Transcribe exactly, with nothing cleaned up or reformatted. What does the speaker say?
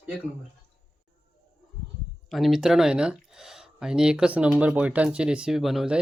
एक नंबर. आणि मित्रांनो आहे ना, आईने एकच नंबर बोयटांची रेसिपी बनवली आहे.